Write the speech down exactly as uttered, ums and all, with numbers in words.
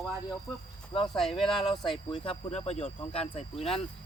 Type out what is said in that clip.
วาเดียวปุ๊บเราใส่เวลาเราใส่ปุ๋ยครับคุณประโยชน์ของการใส่ปุ๋ยนั้น